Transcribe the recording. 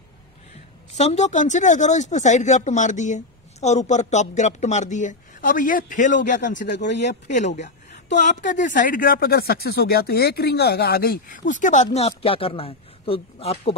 समझो कंसिडर करो इस पर साइड ग्राफ्ट मार दिए और ऊपर टॉप ग्राफ्ट मार दिए, अब ये फेल हो गया, कंसिडर करो ये फेल हो गया, तो आपका जो साइड ग्राफ्ट अगर सक्सेस हो गया तो एक रिंग आ गई, उसके बाद में आप क्या करना है, तो आपको।